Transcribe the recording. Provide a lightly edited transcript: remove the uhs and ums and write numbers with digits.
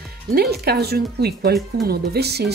Nel caso in cui qualcuno dovesse